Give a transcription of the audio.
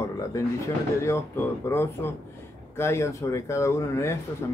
Las bendiciones de Dios Todopoderoso caigan sobre cada uno de nuestros.